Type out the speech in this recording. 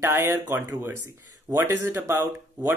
Entire controversy. What is it about? What